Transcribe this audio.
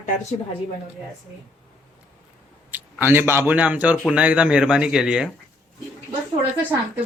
मटारची भाजी बनवली आज मी. आणि बाबूने आमच्यावर पुन्हा एकदा मेहरबानी केली आहे. बस थोडंसं शांत.